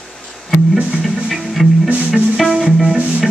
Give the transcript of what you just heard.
(no speech)